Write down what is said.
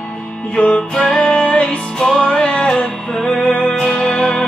Your praise forever.